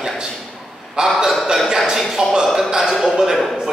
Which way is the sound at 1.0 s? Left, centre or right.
Centre.